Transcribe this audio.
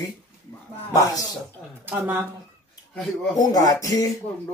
Baso. Ungathi.